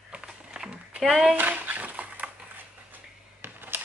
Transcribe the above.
Ok.